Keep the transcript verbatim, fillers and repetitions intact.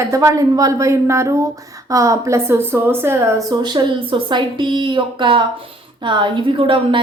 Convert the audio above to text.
పెద్దవాళ్ళు ఇన్వాల్వ్ అయి ఉన్నారు, ప్లస్ సోష సోషల్ సొసైటీ యొక్క ఆ, ఇవి కూడా ఉన్నాయి.